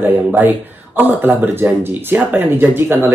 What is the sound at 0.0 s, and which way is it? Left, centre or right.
Speech, right.